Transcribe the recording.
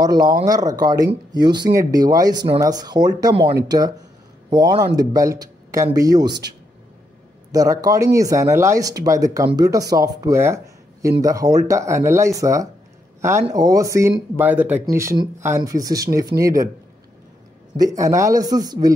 Or longer recording using a device known as Holter monitor worn on the belt can be used. The recording is analyzed by the computer software in the Holter analyzer and overseen by the technician and physician if needed. The analysis will